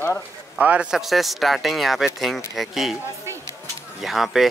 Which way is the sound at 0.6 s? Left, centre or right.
Centre.